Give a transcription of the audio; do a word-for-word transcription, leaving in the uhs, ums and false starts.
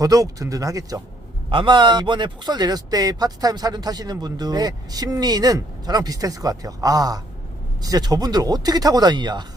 더더욱 든든하겠죠. 아마 이번에 폭설 내렸을 때 파트타임 사륜 타시는 분들의 심리는 저랑 비슷했을 것 같아요. 아, 진짜 저분들 어떻게 타고 다니냐.